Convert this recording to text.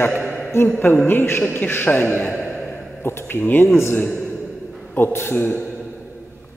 Jak im pełniejsze kieszenie od pieniędzy, od